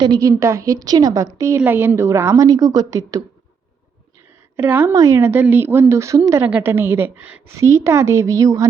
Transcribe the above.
ಭಗವಂತನಿಗಿಂತ ಹೆಚ್ಚಿನ ಭಕ್ತಿಯಿಲ್ಲ ಎಂದು ರಾಮನಿಗೂ ಗೊತ್ತಿತ್ತು. ರಾಮಾಯಣದಲ್ಲಿ ಒಂದು ಸುಂದರ ಘಟನೆ ಇದೆ. ಸೀತಾದೇವಿಯು.